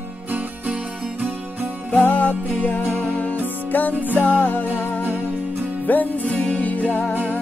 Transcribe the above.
Patrias cansadas, vencidas.